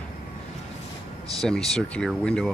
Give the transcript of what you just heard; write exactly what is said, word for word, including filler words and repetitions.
Semicircular window.